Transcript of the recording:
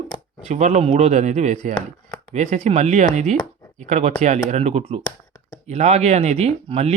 చివర్లో మూడోది అనేది వేసేయాలి. వేసేసి మళ్ళీ అనేది ఇక్కడికి వచ్చేయాలి 2 కుట్లు. ఇలాగే అనేది మళ్ళీ.